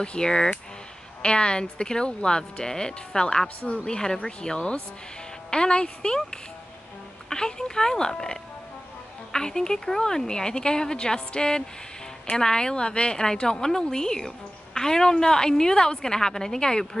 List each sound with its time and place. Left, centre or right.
0.0 s a woman's voice: left